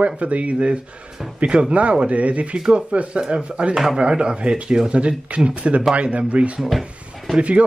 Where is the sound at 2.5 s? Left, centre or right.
Right.